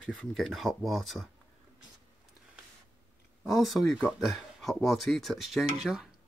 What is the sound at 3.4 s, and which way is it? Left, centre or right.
Speech, centre.